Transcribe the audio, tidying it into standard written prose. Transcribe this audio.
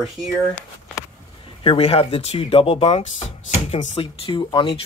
Here we have the two double bunks, so you can sleep two on each